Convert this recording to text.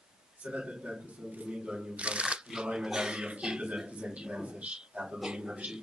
Szeretettel köszöntöm mindannyiukat az Aranymedál-díjak 2019-es átadó ünnepségén.